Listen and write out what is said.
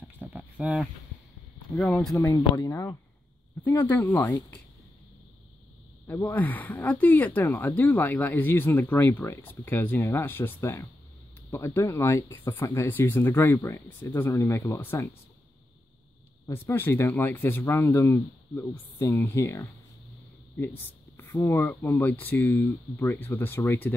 Attach that back there. We'll go along to the main body now. The thing I don't like, what I do yet don't like, I do like that is using the grey bricks, because, you know, that's just there. But I don't like the fact that it's using the grey bricks. It doesn't really make a lot of sense. I especially don't like this random little thing here. It's 4 1x2 bricks with a serrated